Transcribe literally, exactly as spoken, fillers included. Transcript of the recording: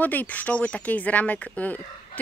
Młodej pszczoły takiej z ramek.